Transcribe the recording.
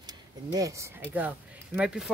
And this, I go. And right before